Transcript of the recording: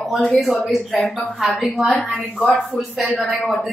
Always, always dreamt of having one, and it got fulfilled when I got the